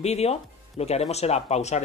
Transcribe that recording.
Vídeo, lo que haremos será pausar.